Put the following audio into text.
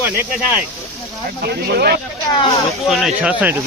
160. 166.